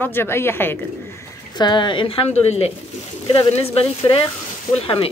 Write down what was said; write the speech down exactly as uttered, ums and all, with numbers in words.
راضية باي حاجة، فالحمد لله كده بالنسبة للفراخ والحمام.